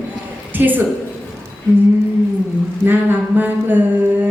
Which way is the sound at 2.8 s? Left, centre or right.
Right.